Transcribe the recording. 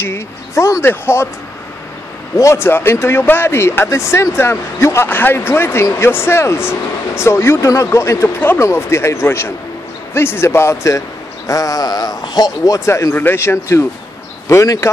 From the hot water into your body. At the same time, you are hydrating your cells, so you do not go into problem of dehydration. This is about hot water in relation to burning.